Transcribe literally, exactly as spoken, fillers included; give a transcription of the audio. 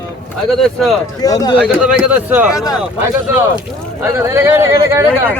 আগে দশশো, আগে তো ভাই দশশো, আগে তো আগে। এটা এটা এটা।